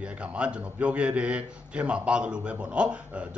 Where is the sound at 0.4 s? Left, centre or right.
Centre.